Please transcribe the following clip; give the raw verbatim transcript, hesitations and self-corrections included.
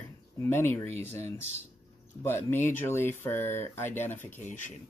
Many reasons, but majorly for identification.